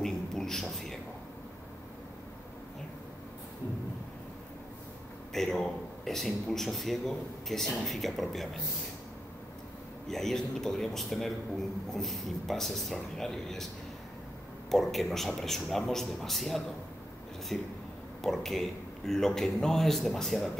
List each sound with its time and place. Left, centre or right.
0.0 s a sound: centre
5.3 s a man's voice: centre
10.0 s a man's voice: centre
14.7 s a man's voice: centre